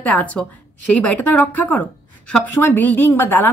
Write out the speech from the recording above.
আছো, সেই বাড়িটা তো রক্ষা করো। সবসময় বিল্ডিং বা দালান।